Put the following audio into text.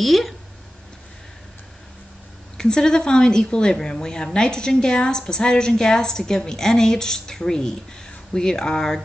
Consider the following equilibrium. We have nitrogen gas plus hydrogen gas to give me NH₃. We are